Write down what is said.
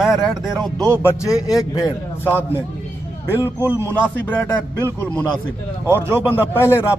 मैं रेट दे रहा हूँ 2 बच्चे एक भेड़ साथ में, बिल्कुल मुनासिब रेट है, बिल्कुल मुनासिब। और जो बंदा पहले।